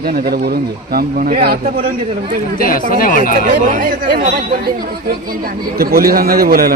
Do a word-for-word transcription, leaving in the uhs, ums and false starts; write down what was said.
नाही, त्याला बोलून घे. काम म्हणा काय असेल. ते असं नाही होणार. ते पोलिसांना ते बोलायला.